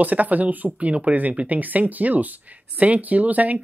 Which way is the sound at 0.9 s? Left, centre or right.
Right.